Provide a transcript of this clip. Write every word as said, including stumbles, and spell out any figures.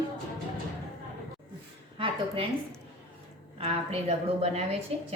હા, તો ફ્રેન્ડ્સ, આ આપણે રગડો બનાવે છે.